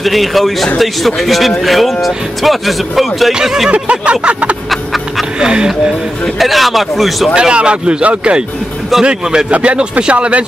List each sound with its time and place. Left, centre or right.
0.0 s speech: centre
3.7 s a sound: right
5.4 s speech: right
6.4 s speech: centre
7.3 s speech: right